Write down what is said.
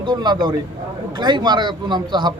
आंदोलनाद्वारे कुठल्याही मार्गातून आमचा हा.